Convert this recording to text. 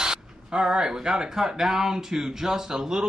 All right, we got it cut down to just a little